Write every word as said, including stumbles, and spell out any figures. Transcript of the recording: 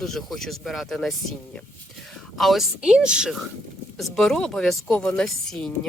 Дуже хочу збирати насіння. А ось інших зберу обов'язково насіння.